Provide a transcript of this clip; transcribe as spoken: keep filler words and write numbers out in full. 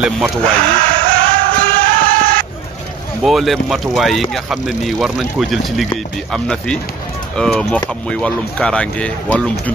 Matuwaay yi, mbooleem matuwaay yi nga xam ne nii war nañ koo jël ci liggéey bi am na fi, moo xam muy wàllum kaaraange, wàllum.